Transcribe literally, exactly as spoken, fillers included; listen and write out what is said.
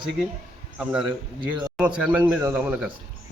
কি আপনার যে আমার চেয়ারম্যান মিজানুর রহমানের কাছে।